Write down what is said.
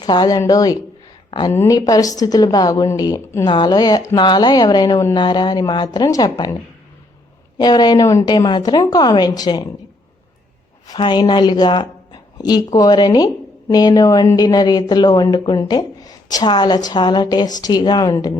కాదండోయ్, అన్ని పరిస్థితులు బాగుండి నాలా ఎవరైనా ఉన్నారా అని మాత్రం చెప్పండి. ఎవరైనా ఉంటే మాత్రం కామెంట్ చేయండి. ఫైనల్గా ఈ కూరని నేను వండిన రీతిలో వండుకుంటే చాలా చాలా టేస్టీగా ఉంటుంది.